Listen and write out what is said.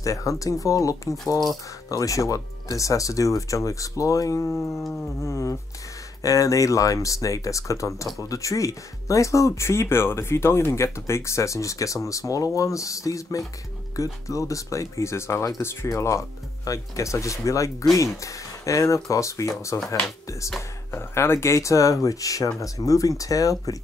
They're hunting for, looking for. Not really sure what this has to do with jungle exploring. And a lime snake that's clipped on top of the tree. Nice little tree build. If you don't even get the big sets and just get some of the smaller ones, these make good little display pieces. I like this tree a lot. I guess I just really like green. And of course we also have this alligator, which has a moving tail, pretty